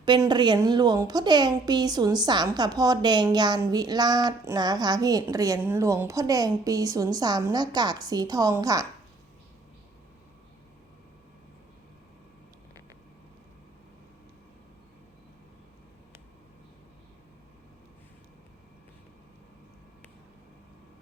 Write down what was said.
เป็นเหรียญหลวงพ่อแดงปี 03 ค่ะพ่อแดงยานวิลาศนะคะพี่เหรียญหลวงพ่อแดงปี 03 หน้ากากสีทองค่ะ